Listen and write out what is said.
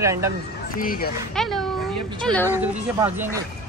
Random. ठीक है। Hello hello, जल्दी से भाग जाएंगे।